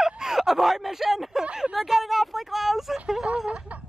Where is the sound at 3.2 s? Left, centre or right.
Right.